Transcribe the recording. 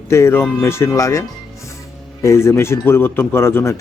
এরকম মেশিন লাগে। এই যে মেশিন পরিবর্তন করার জন্য।